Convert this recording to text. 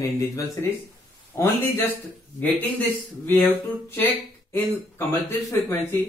Individual series. Only just getting this, we have to check in cumulative frequency.